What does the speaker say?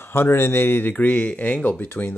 180 degree angle between